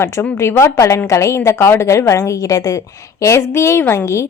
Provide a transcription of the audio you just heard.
மற்றும் ரிவார்ட் பலன்களை இந்த கார்டுகள் வழங்குகிறது. எஸ்பிஐ வங்கி.